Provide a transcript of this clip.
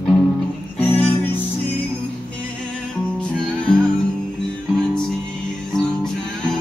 In every single hair, I'm drowning in my tears, I'm drowning.